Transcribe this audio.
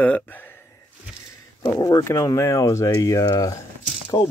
Up. What we're working on now is a coal.